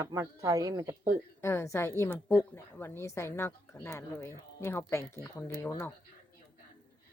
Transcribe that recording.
มันใส่มันจะปุ เออ ใส่อี้มันปุเนี่ย วันนี้ใส่นักขนาดเลย นี่เฮาแป๋งกิ๋นคนเดียวเนาะ